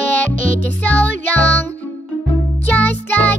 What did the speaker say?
It is so long, just like